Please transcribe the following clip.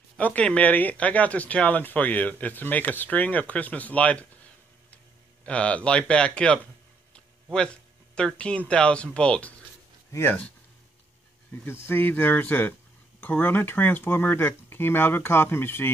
Okay, Maddie, I got this challenge for you. It's to make a string of Christmas light back up with 13,000 volts. Yes. You can see there's a Corona transformer that came out of a coffee machine.